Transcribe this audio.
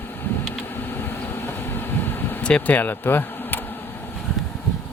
เซฟแท้ละตัว